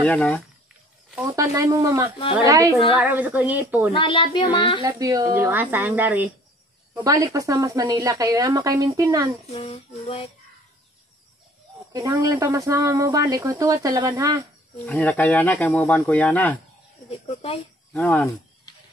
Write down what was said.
Yan ha. Pangutan ay mong mama. Wala ko ngipon. Ma, love you, ma. Love you. Giluasa ang dari. Mabalik pa sa Mas Manila kayo ama kay maintenance. Bye. Kinahanglan pa mas mama mo balik kung tuwad sa laman ha. Ani na kaya na kay mo ban ko yana. Di ko kay. Naman.